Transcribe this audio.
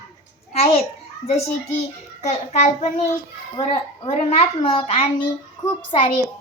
आहेत, जसे की काल्पनिक, वर्णनात्मक आणि खूप सारे.